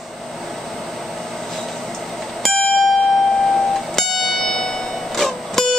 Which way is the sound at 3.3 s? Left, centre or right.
Centre.